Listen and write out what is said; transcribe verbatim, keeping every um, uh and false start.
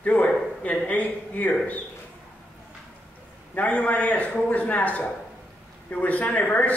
Do it in eight years. Now you might ask, who was NASA? It was then a very